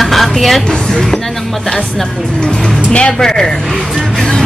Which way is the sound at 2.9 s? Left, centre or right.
Centre.